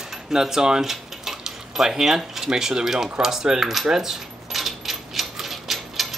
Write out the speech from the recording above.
Nuts on by hand to make sure that we don't cross-thread any threads.